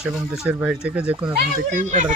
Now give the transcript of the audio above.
এবং দেশের বাইরে থেকে যে কোনো এখান থেকেই অর্ডার।